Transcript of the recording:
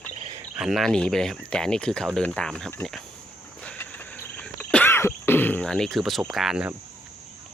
หันหน้าหนีไปเลยครับ แต่อันนี้คือเขาเดินตามนะครับเนี่ย อันนี้คือประสบการณ์นะครับ